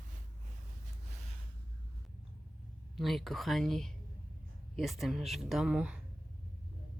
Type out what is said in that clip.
No i kochani, jestem już w domu.